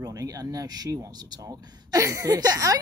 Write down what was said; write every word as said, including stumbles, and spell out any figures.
Running, and now she wants to talk. So basically,